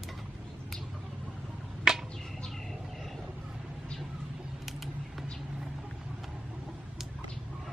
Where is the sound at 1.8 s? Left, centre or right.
Right.